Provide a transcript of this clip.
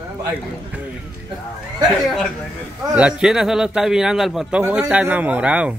La china solo está mirando al patojo y está enamorado.